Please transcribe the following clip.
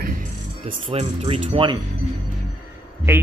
The Slim 320.